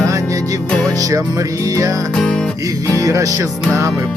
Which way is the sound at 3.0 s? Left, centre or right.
Right.